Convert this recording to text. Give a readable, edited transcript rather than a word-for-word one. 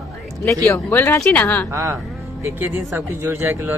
देखियौ बोल रहल छी ना। हाँ, हाँ, एके दिन सब किछु जोड़ जाय के।